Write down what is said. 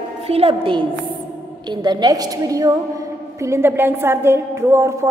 Fill up these. In the next video, fill in the blanks are there, true or false.